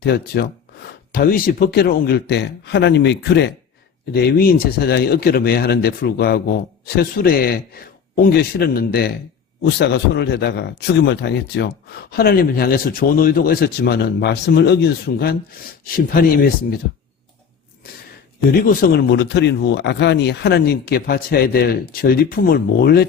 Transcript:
되었죠. 다윗이 법궤를 옮길 때 하나님의 규례, 레위인 제사장이 어깨를 매야 하는데 불구하고 쇠수레에 옮겨 실었는데 웃사가 손을 대다가 죽임을 당했죠. 하나님을 향해서 좋은 의도가 있었지만은 말씀을 어긴 순간 심판이 임했습니다. 여리고성을 무너뜨린 후 아간이 하나님께 바쳐야 될 전리품을 몰래